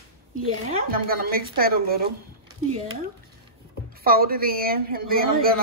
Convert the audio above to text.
Yeah. And I'm going to mix that a little. Yeah. Fold it in, and then I'm going